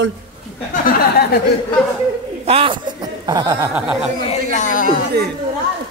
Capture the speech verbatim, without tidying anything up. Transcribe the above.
Ah.